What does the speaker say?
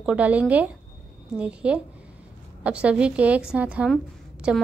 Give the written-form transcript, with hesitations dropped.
को डालेंगे। देखिए अब सभी के एक साथ हम चम्मच।